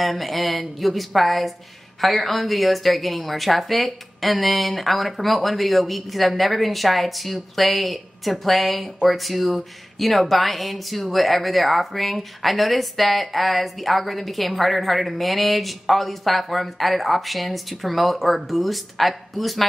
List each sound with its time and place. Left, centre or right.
0.2 s a woman's voice: centre